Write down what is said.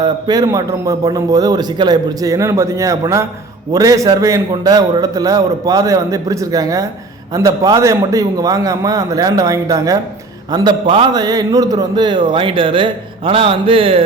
பேர் மாற்றம் பண்ணும்போது ஒரு சிக்கலாகி போச்சு. என்னென்னு பார்த்தீங்க அப்படின்னா, ஒரே சர்வே எண் கொண்ட ஒரு இடத்துல ஒரு பாதையை வந்து பிரிச்சிருக்காங்க. அந்த பாதையை மட்டும் இவங்க வாங்காமல் அந்த லேண்டை வாங்கிட்டாங்க. அந்த பாதையை இன்னொருத்தர் வந்து வாங்கிட்டார். ஆனால் வந்து